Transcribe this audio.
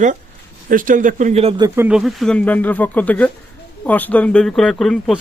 Style দেখবেন, getup দেখবেন। Rafiq pigeon ব্র্যান্ডের পক্ষ থেকে অসাধারণ বেবি ক্রয় করুন।